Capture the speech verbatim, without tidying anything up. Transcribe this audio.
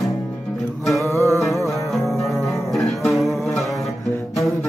آه.